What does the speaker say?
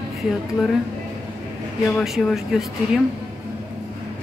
Fiyatları yavaş yavaş göstereyim.